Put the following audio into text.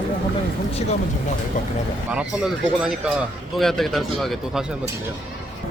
하면 성취감은 장난 아닐 것 같긴 하다. 마라톤을 보고 나니까 운동해야 되겠다는 생각이 또 다시 한번 드네요.